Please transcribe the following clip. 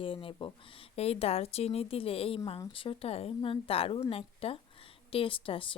নেব। এই দারচিনি দিলে এই মাংসটায় মানে দারুণ একটা টেস্ট আসে।